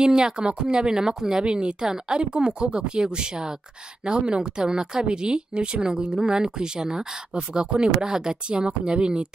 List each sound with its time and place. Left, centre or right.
0.0 s a woman's voice: right